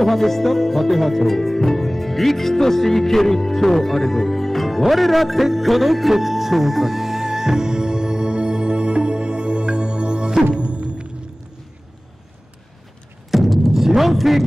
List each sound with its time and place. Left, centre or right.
0.0 s music: centre; by 10.4 s right
10.5 s music: right
13.3 s music: centre